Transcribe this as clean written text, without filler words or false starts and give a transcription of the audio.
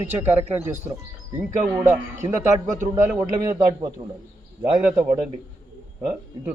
ఇచ్చే కార్యక్రమం చేస్తున్నాం. ఇంకా కూడా కింద తాటిపత్రి ఉండాలి, ఒడ్ల మీద తాటిపత్రి ఉండాలి. జాగ్రత్త పడండి. ఇటు.